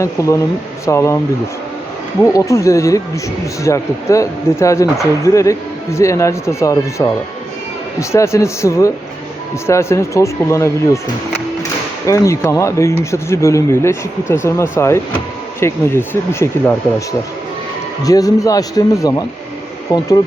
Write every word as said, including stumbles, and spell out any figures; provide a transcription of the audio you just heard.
Kullanım sağlanabilir. Bu otuz derecelik düşük bir sıcaklıkta deterjanı çözdürerek bize enerji tasarrufu sağlar. İsterseniz sıvı, isterseniz toz kullanabiliyorsunuz. Ön yıkama ve yumuşatıcı bölümüyle şık bir tasarıma sahip çekmecesi bu şekilde arkadaşlar. Cihazımızı açtığımız zaman kontrol